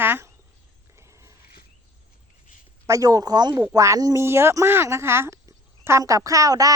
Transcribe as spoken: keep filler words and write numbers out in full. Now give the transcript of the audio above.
ประโยชน์ของบุกหวานมีเยอะมากนะคะ ทำกับข้าวได้